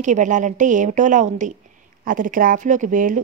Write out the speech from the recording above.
వెళ్ళాలంటే ఏమిటోలా ఉంది. అతని క్రాఫ్ట్లోకి వేళ్ళు.